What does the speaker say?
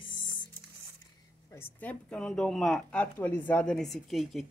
Faz tempo que eu não dou uma atualizada nesse cake aqui.